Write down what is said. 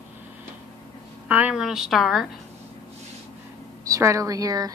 I am going to start just right over here.